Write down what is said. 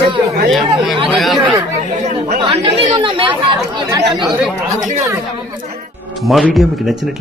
మంట మీద ఉన్నాం మేము సార్. మంట మీద ఉన్నాం. మా వీడియో మీకు నచ్చినట్లయితే.